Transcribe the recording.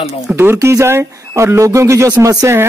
दूर की जाए और लोगों की जो समस्या है।